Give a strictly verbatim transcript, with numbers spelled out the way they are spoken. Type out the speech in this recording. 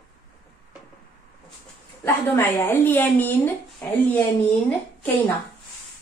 لاحظوا معايا، على اليمين، على اليمين كاينه.